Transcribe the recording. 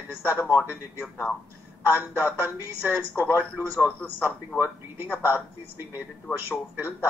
Is that a modern idiom now? And Tanvi says Cobalt Blue is also something worth reading. Apparently, it's being made into a show film.